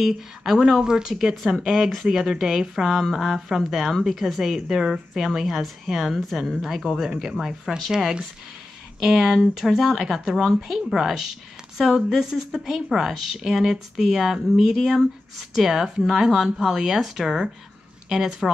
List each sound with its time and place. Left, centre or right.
0.0 s a woman's voice: centre